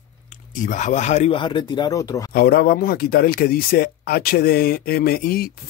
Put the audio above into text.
Y vas a bajar y vas a retirar otros. Ahora vamos a quitar el que dice HDMI.